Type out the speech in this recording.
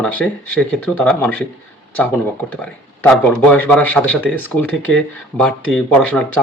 আসে, সেক্ষেত্রেও তারা মানসিক চাপ অনুভব করতে পারে। তারপর বয়স বাড়ার সাথে সাথে স্কুল থেকে বাড়তি পড়াশোনার চাপ।